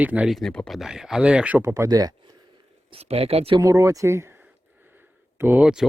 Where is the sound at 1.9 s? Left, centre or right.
Right.